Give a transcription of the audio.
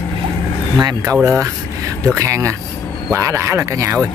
Hôm nay mình câu được hàng à, quả đã là cả nhà ơi.